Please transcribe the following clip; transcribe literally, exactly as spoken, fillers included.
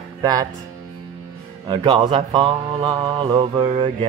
That, 'cause I fall all over again.